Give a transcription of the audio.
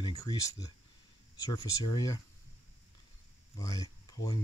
Increase the surface area by pulling.